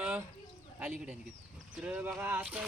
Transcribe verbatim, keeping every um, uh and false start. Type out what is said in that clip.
अलीकडे आणखी. तर बघा आता.